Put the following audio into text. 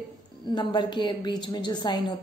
Number के बीच में जो साइन होता।